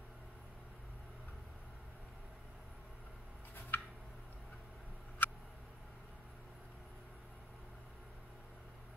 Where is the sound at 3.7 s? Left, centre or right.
Left.